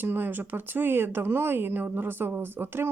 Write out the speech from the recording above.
Зі мною вже працює давно і неодноразово отримувала.